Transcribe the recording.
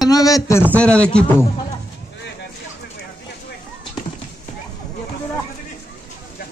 9, tercera de equipo.